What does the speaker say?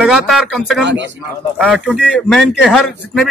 लगातार कम से कम, क्योंकि मैं इनके हर जितने भी।